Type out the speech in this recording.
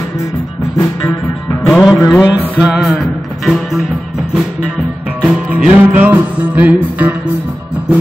Call me one time, you know, Steve.